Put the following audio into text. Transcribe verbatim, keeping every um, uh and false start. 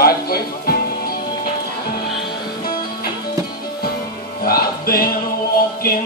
Please. I've been walking.